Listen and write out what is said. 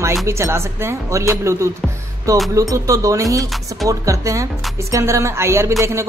Mic भी चला सकते हैं। और ये ब्लूटूथ, तो ब्लूटूथ तो दोनों ही सपोर्ट करते हैं। इसके अंदर हमें IR भी देखने को।